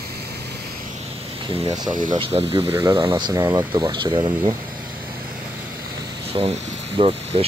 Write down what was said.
Kimyasal ilaçlar, gübreler anasını ağlattı bahçelerimizi. Son 4-5